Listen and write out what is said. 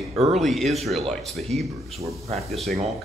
Early Israelites, the Hebrews, were practicing all